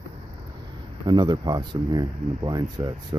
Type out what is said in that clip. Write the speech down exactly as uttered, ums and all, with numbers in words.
Another possum here in the blind set. So.